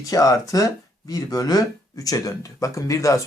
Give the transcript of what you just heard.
2 artı 1 bölü 3'e döndü. Bakın bir daha.